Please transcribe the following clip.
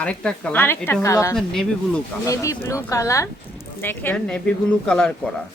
আরেকটা কালার, এটা হলো আপনার navy blue colour, navy blue colour দেখেন, navy blue colour করা।